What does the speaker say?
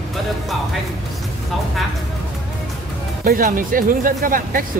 Và được bảo hành 6 tháng. Bây giờ mình sẽ hướng dẫn các bạn cách sử